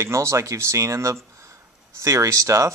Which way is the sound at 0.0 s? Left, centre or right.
Right.